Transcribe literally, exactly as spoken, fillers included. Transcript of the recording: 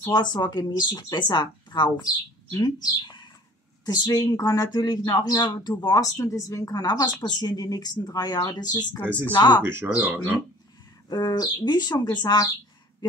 Vorsorgemäßig besser drauf. Hm? Deswegen kann natürlich nachher, du warst und deswegen kann auch was passieren die nächsten drei Jahre, das ist ganz Das ist klar. logisch, ja, ja, ja. Hm? Äh, wie schon gesagt, wir